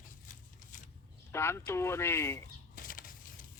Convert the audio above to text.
สามตัวนี่